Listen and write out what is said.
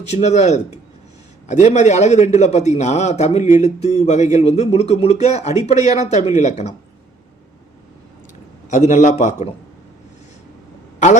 சின்னதாக இருக்குது. அதே மாதிரி அலகு 2ல் பார்த்தீங்கன்னா தமிழ் எழுத்து வகைகள் வந்து முழுக்க முழுக்க அடிப்படையான தமிழ் இலக்கணம், அது நல்லா பார்க்கணும்.